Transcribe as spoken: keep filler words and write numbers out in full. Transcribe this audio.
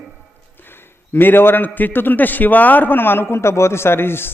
మీరు ఎవరైనా తిట్టుతుంటే శివార్పణం అనుకుంటా పోతే సరి.